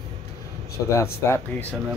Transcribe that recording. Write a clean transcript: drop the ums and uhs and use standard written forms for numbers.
So that's that piece, and then